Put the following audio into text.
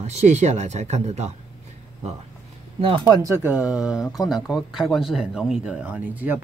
卸下来才看得到啊。那换这个空挡开关是很容易的啊，你只要把。